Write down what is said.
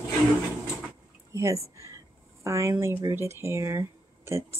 He has finely rooted hair that's